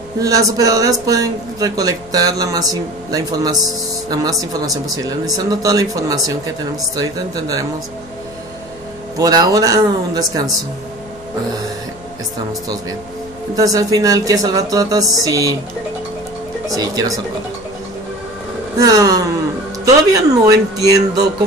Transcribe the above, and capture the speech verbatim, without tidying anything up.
Las operadoras pueden recolectar la más, la, informa- la más información posible. Analizando toda la información que tenemos hasta ahorita, intentaremos por ahora un descanso. Ay, estamos todos bien. Entonces al final, ¿quieres salvar tu data? Sí. Sí, quiero salvarla. Um, todavía no entiendo cómo.